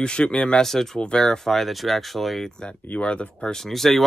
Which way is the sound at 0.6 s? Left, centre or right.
Centre.